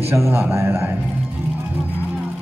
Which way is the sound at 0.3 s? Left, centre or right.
Right.